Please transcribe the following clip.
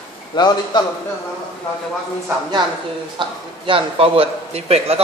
แล้วดิจิตอล load เราจะวัดมี 3 ย่านคือย่าน forward reflect แล้วก็